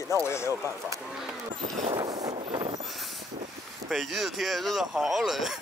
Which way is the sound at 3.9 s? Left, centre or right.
Centre.